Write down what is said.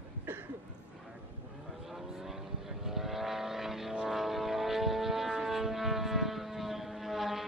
(no speech)